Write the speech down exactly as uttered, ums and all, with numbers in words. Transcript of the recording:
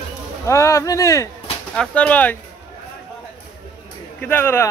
আপনি নি আখতার ভাই কিতা করা?